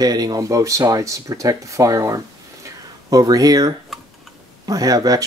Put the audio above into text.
Padding on both sides to protect the firearm. Over here I have extra.